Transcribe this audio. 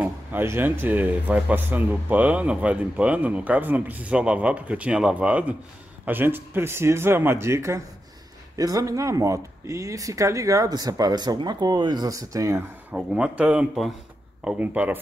A gente vai passando o pano, vai limpando, no caso não precisou lavar porque eu tinha lavado. A gente precisa, uma dica, examinar a moto e ficar ligado se aparece alguma coisa, se tem alguma tampa, algum parafuso.